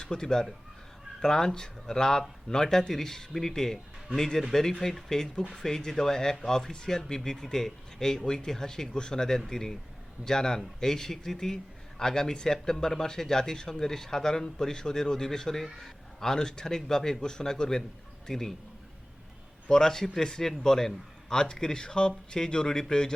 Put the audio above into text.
বৃহস্পতিবার ফ্রান্স রাত 9টা 30 মিনিটে নিজের ভেরিফাইড ফেসবুক পেজে দেওয়া এক অফিসিয়াল বিবৃতিতে এই ঐতিহাসিক ঘোষণা দেন তিনি। জানান, এই স্বীকৃতি আগামী সেপ্টেম্বর মাসে জাতিসংঘের সাধারণ পরিষদের অধিবেশনে আনুষ্ঠানিকভাবে ঘোষণা করবেন তিনি। ফরাসি প্রেসিডেন্ট বলেন, আজকের সবচেয়ে জরুরি প্রয়োজন।